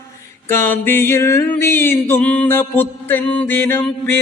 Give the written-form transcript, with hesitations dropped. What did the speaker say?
കാന്തിയിൽ നീന്തുന്ന പുത്തൻ ദിനം.